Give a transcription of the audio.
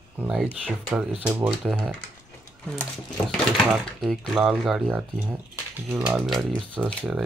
Night shifter इसे बोलते हैं। इसके साथ एक लाल गाड़ी आती है, जो लाल गाड़ी इस तरह से।